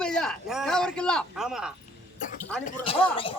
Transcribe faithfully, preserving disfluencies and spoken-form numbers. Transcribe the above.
தேவருக்கெல்லாம். ஆமா, அனுப்பி.